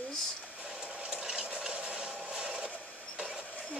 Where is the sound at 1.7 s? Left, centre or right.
Right.